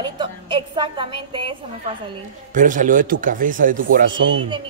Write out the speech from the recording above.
Exactamente eso me fue a salir. Pero salió de tu cabeza, de tu corazón. Sí, de mi